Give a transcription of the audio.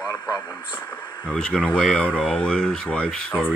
I was going to lay out all his life story.